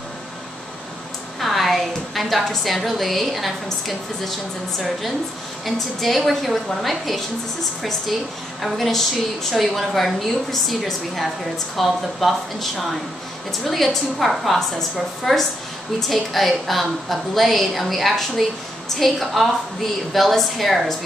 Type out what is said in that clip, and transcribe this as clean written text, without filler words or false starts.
Hi, I'm Dr. Sandra Lee, and I'm from Skin Physicians and Surgeons. And today we're here with one of my patients. This is Christy, and we're going to show you one of our new procedures we have here. It's called the Buff and Shine. It's really a two-part process where first we take a blade and we actually take off the vellus hairs.